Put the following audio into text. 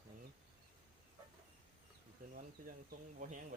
หือ ชนวนคือยังทรงบ่แฮง